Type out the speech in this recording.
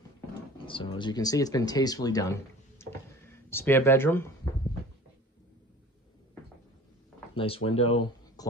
So as you can see, it's been tastefully done. Spare bedroom. Nice window.